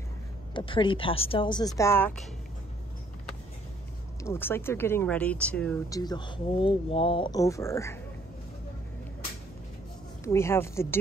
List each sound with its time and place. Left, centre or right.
0.6 s speech: centre
4.2 s speech: centre
10.2 s speech: centre